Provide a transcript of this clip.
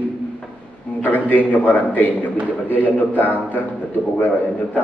Un trentennio, quarantennio, quindi a partire dagli anni 80, dal dopoguerra degli anni 80.